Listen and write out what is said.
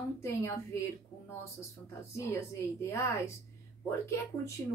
Não tem a ver com nossas fantasias e ideais, por que continuamos?